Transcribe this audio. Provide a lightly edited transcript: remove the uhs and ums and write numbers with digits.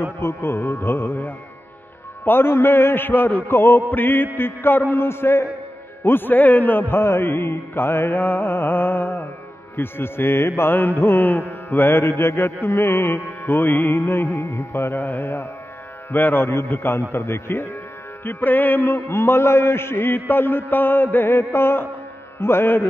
को धोया। परमेश्वर को प्रीति कर्म से उसे न भाई काया। किससे बांधूं वैर जगत में कोई नहीं पराया। वैर और युद्ध का अंतर देखिए कि प्रेम मलय शीतलता देता, वैर।